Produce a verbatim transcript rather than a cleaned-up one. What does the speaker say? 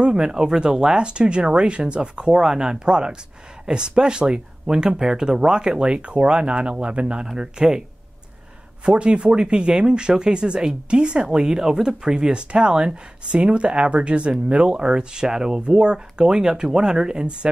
Improvement over the last two generations of Core i nine products, especially when compared to the Rocket Lake Core i nine eleven nine hundred K. fourteen forty p gaming showcases a decent lead over the previous Talon, seen with the averages in Middle-earth Shadow of War going up to one hundred seventy.